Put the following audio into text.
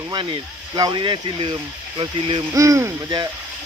มานี่ เรานี่ได้สิลืม เราสิลืม มันจะ